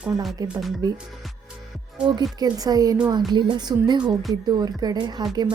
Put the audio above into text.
ಹಾಗೆ ಬಂದ್ವಿ. ಹೋಗಿದ್ದ ಕೆಲಸ ಏನೂ ಆಗಲಿಲ್ಲ, ಸುಮ್ಮನೆ ಹೋಗಿದ್ದು ಹೊರ್ಗಡೆ ಹಾಗೆ.